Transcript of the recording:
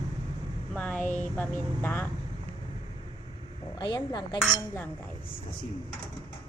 May paminta. O, ayan lang, ganyan lang, guys. Kasim.